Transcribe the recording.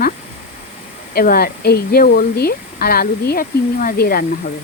এবার এই যে ওল দিয়ে আর আলু দিয়ে আর চিংড়ি মাছ দিয়ে রান্না হবে।